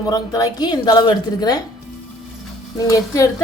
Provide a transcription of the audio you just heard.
முருங்கைத்தழைக்கு இந்த அளவு எடுத்துருக்கிறேன். நீங்கள் எச்சு எடுத்து.